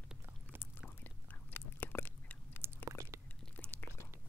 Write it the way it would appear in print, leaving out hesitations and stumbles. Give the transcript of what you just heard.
Want me to? What'd you do? Anything interesting?